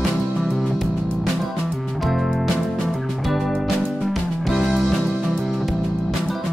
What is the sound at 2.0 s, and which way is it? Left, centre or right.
Music, centre.